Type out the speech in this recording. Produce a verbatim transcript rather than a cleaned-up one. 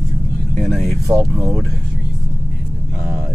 In a fault mode. Uh,